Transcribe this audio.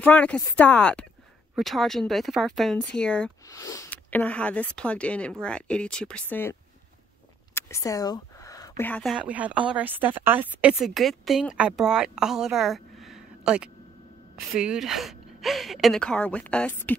Veronica, stop. We're charging both of our phones here, and I have this plugged in and we're at 82%. So we have that. We have all of our stuff. It's a good thing I brought all of our like food in the car with us.